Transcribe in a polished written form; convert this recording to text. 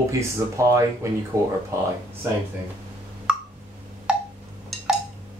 Pieces of pie when you quarter a pie, same thing.